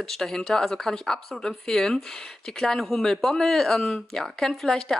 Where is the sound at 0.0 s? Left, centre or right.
Centre.